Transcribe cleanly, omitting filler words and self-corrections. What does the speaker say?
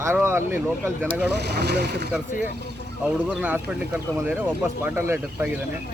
ಯಾರೋ ಅಲ್ಲಿ ಲೋಕಲ್ ಜನಗಳು ಆಂಬುಲೆನ್ಸ್ ಕರೆಸಿ ಆ ಹುಡುಗರನ್ನ ಹಾಸ್ಪಿಟ್ಲಿಗೆ ಕರ್ಕೊಂಬಂದಿದ್ದಾರೆ. ಒಬ್ಬ ಸ್ಪಾಟಲ್ಲೇ ಡೆತ್ ಆಗಿದ್ದಾನೆ.